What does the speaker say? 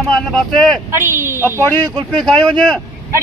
مان هن پاسي. اڙي. پوڙهي قلفي کائي وڃ.